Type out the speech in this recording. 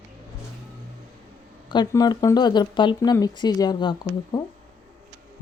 Cut ಮಾಡಿಕೊಂಡು ಅದರ ಪಲ್ಪ್ನ mixie ಜಾರ್ಗೆ ಹಾಕ್ಕೋಬೇಕು.